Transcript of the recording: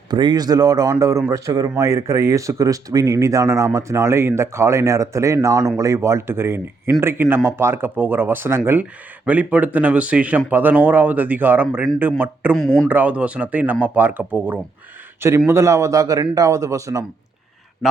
Praise the Lord. ஆண்டவரும் இரட்சகருமாய் இருக்கிற இயேசு கிறிஸ்துவின் இனிதான நாமத்தினாலே இந்த காலை நேரத்திலே நான் உங்களை வாழ்த்துகிறேன். இன்றைக்கு நம்ம பார்க்க போகிற வசனங்கள் வெளிப்படுத்தின விசேஷம் 11வது அதிகாரம் 2 மற்றும் 3வது வசனத்தை நம்ம பார்க்க போகிறோம். சரி, முதலாவதாக 2வது வசனம்.